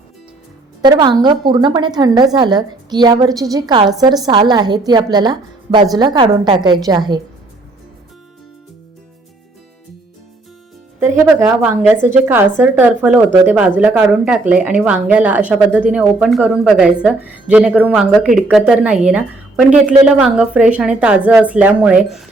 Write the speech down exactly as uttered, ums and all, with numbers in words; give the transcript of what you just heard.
तर वांगं पूर्णपणे थंड झालं की यावरची जी काळसर साल आहे ती आपल्याला बाजूला काढून टाकायची आहे. तर हे बघा, वांग्याचं जे काळसर टरफल होतं ते बाजूला काढून टाकले आणि वांग्याला अशा पद्धतीने ओपन करून बघायचं, जेणेकरून वांगं किडकं तर नाहीये ना. पण घेतलेलं वांगं फ्रेश आणि ताजं असल्यामुळे.